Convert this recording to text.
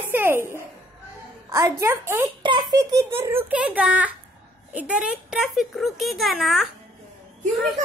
ऐसे ही। और जब एक ट्रैफिक इधर रुकेगा, इधर एक ट्रैफिक रुकेगा ना। क्यों?